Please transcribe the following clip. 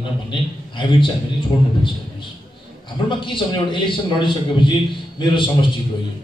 भन्ने ह्याबिट चाहिँ हामीले छोड्नुपर्छ। हेर्नुहोस्, हाम्रोमा के छ भने एउटा इलेक्सन लडिसकेपछि मेरो समष्टिको यो।